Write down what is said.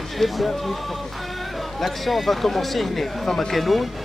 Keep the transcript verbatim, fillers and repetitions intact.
L'action va commencer هنا، فما كانون.